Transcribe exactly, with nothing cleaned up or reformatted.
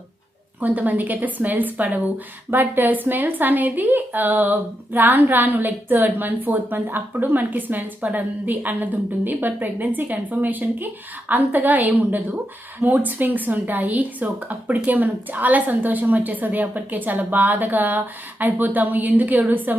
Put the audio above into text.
కొంతమందికి అయితే స్మెల్స్ పడవు. బట్ స్మెల్స్ అనేది ఆ, రాను రాను, like third month, fourth month అప్పుడు మనకి స్మెల్స్ పడంది అన్నది ఉంటుంది. బట్ ప్రెగ్నెన్సీ కన్ఫర్మేషన్కి అంతగా ఏముండదు. మూడ్ స్వింగ్స్ ఉంటాయి. సో అప్పటికే మనకు చాలా సంతోషం వచ్చేస్తుంది, అప్పటికే చాలా బాధగా అయిపోతాము, ఎందుకు ఏడుస్తాము.